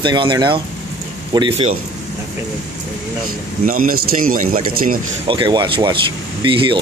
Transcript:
Thing on there now? What do you feel? I feel it numbness. Numbness, tingling, like a tingling. Okay, watch, watch. Be healed.